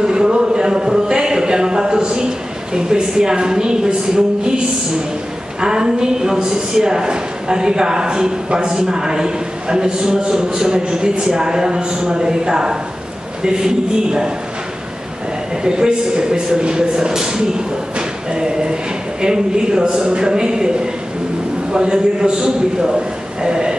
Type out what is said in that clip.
Di coloro che hanno protetto, che hanno fatto sì che in questi anni, in questi lunghissimi anni, non si sia arrivati quasi mai a nessuna soluzione giudiziaria, a nessuna verità definitiva. È per questo che questo libro è stato scritto. È un libro assolutamente, voglio dirlo subito,